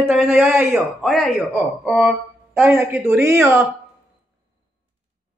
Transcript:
Tá vendo aí? Olha aí, ó. Olha aí, ó. Ó, ó. Tá vendo aqui durinho, ó.